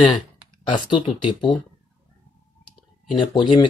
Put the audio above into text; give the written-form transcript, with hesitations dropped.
Αυτού του τύπου, είναι πολύ